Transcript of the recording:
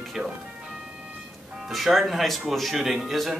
Killed. The Chardon High School shooting isn't